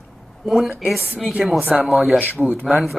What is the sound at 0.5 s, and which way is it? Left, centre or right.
Speech, centre.